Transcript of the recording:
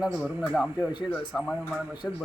व्हरूंक नासलें. आमचे अशेंच सामान्य मनान अशेंच.